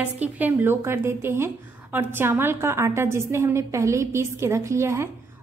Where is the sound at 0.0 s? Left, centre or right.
Centre.